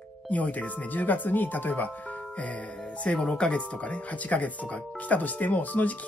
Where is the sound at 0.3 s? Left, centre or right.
Left.